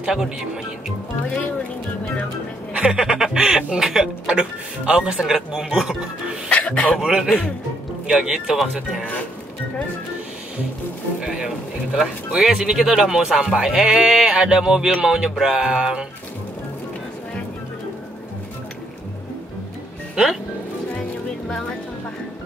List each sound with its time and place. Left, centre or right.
0.0 s speech: centre
2.7 s speech: centre
6.5 s speech: centre
7.0 s speech: centre
11.1 s speech: centre